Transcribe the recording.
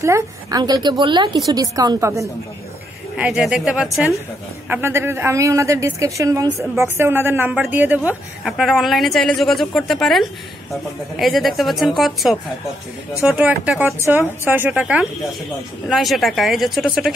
আঙ্কেলকে বললে কিছু ডিসকাউন্ট পাবেন। এই যে দেখতে পাচ্ছেন, আপনাদের আমি ওনাদের ডিসক্রিপশন বক্সে ওনাদের নাম্বার দিয়ে দেবো, আপনারা অনলাইনে চাইলে যোগাযোগ করতে পারেন। এই যে দেখতে পাচ্ছেন কচ্ছপ, ছোট একটা কচ্ছপ 600 টাকা, 900 টাকা। এই যে ছোট ছোট।